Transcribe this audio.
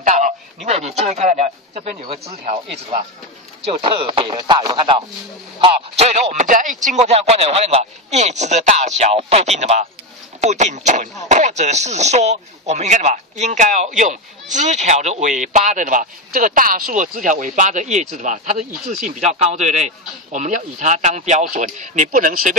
大哦。如果你注意看到，这边有个枝条叶子吧，就特别的大，有没有看到？好，所以说我们这样一经过这样观察，发现什么？叶子的大小不一定什么，不一定准，或者是说我们应该什么？应该要用枝条的尾巴的什么？这个大树的枝条尾巴的叶子什么？它的一致性比较高，对不对？我们要以它当标准，你不能随便。